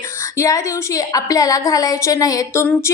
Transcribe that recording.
या दिवशी आपल्याला घालायचे नाही. तुमची.